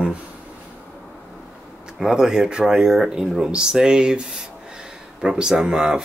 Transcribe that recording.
Another hair dryer in room safe. Probably some